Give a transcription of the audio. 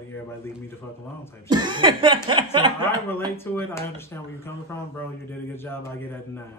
Everybody leave me the fuck alone type shit. So I relate to it. I understand where you're coming from, bro. You did a good job. I get that 9.